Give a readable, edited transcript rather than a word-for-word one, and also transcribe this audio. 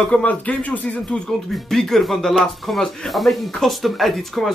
Comrades, Game Show Season 2 is going to be bigger than the last, comrades. I'm making custom edits, comrades.